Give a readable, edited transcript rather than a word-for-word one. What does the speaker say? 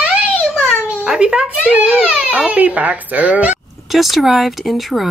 Hey, Mommy. I'll be back soon. I'll be back soon. Just arrived in Toronto.